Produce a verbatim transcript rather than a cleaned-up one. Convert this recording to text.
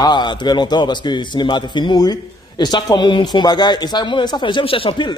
Trè lontan, paske sinema te fin mouri. E chak fwa moun moun fon bagay, e sa mwen sa fè je m chèch anpil.